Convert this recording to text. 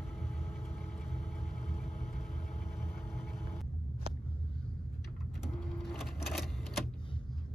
(no speech)